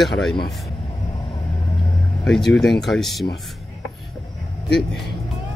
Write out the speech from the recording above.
払います。はい、充電開始します。で、